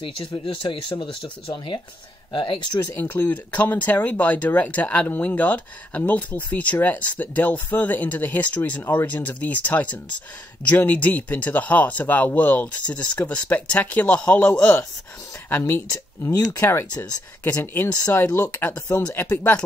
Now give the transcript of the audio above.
Features, but it does tell you some of the stuff that's on here. Extras include commentary by director Adam Wingard and multiple featurettes that delve further into the histories and origins of these titans. Journey deep into the heart of our world to discover spectacular Hollow Earth and meet new characters. Get an inside look at the film's epic battle.